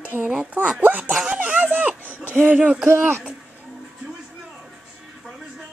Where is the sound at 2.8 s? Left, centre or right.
Right.